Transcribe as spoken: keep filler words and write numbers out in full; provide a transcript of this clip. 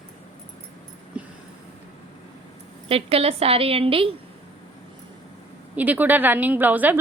Red colour sari అండి. ఇది కూడా రన్నింగ్ బ్లౌజే.